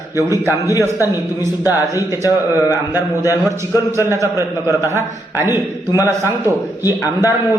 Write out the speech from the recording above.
एवढी कामगिरी असताना तुम्ही सुद्धा आजही त्याच्या आमदार महोदयांवर चिखल उचलण्याचा प्रयत्न करत आहात. आणि तुम्हाला सांगतो की आमदार महोदय.